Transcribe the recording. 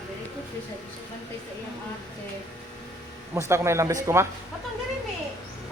Very good siya bantay sa iyang ate. Musta ko na ilang beses ko ma? Katong diri mi.